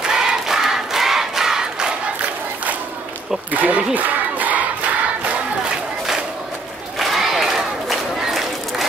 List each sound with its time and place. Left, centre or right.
0.0 s crowd: centre
3.5 s crowd: right
7.0 s crowd: centre